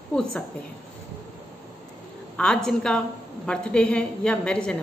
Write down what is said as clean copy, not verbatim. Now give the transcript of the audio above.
पूछ सकते हैं। आज जिनका बर्थडे है या मैरिज।